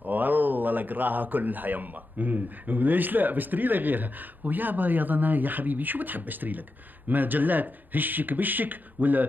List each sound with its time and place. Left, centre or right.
0.0 s speech: right